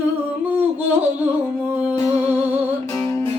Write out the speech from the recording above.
Kolumu.